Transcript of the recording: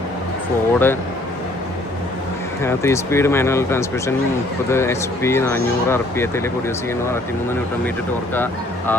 Ford 3 speed manual transmission, 30 HP, 400 RPM produce ചെയ്യുന്നു. 63 newton metre torque.